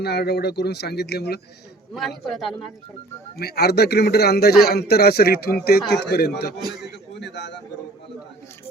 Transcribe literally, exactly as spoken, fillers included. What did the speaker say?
आरडाओरडा करून सांगितल्यामुळं मग आम्ही परत आलो मागे परत. म्हणजे अर्धा किलोमीटर अंदाजे अंतर असेल इथून ते तिथपर्यंत.